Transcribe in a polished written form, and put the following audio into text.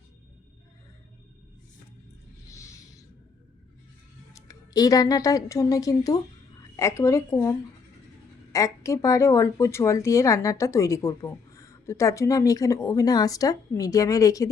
এই রান্নাটার জন্য কিন্তু একেবারে কম, একেবারে অল্প জল দিয়ে রান্নাটা তৈরি করব। তো তার জন্য আমি এখানে ওভেনে আঁচটা মিডিয়ামে রেখে।